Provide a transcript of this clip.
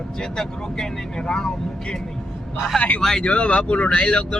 ચેતક રોકે નહીં ને રાણો મૂકે નહીં. ભાઈ ભાઈ, જોયો બાપુનો ડાયલોગ.